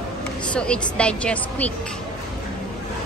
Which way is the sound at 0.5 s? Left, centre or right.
Centre.